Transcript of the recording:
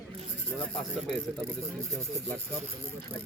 ওনারা পাঁচটা পেয়েছে, তার মধ্যে তিনটে হচ্ছে ব্ল্যাক কাপ।